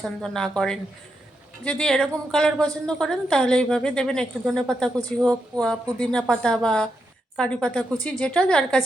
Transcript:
পছন্দ না করেন। যদি এরকম কালার পছন্দ করেন তাহলে এইভাবে দেবেন। একটু ধনে পাতা কুচি হোক, পুদিনা পাতা বা কারি পাতা কুচি, যেটা যার কাছে।